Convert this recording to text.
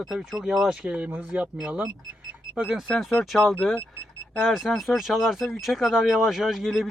Tabii çok yavaş gelelim, hız yapmayalım. Bakın sensör çaldı. Eğer sensör çalarsa 3'e kadar yavaş yavaş gelebilir.